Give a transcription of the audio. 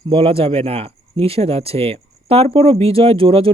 বলা যাবে না, নিষেধ আছে। তারপরও বিজয় জোরাজুরি।